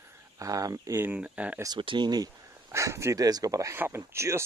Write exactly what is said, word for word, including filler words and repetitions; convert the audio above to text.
um, in uh, Eswatini a few days ago, but I happened just